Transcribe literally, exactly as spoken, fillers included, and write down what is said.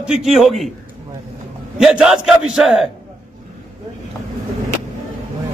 की होगी, ये जांच का विषय है।